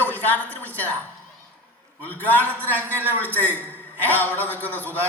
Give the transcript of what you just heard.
ഉദ്ഘാടനത്തിന് വിളിച്ചതാ. ഉദ്ഘാടനത്തിന് അന്നല്ലേ വിളിച്ചേ? അവിടെ നിൽക്കുന്ന സുധാ.